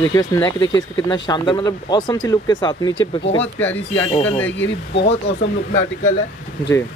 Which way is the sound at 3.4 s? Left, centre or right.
Centre.